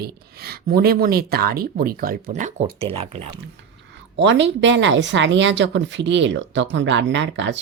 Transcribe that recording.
মনে মনে তারই পরিকল্পনা করতে লাগলাম। অনেক বেলায় সানিয়া যখন ফিরে এলো তখন রান্নার কাজ।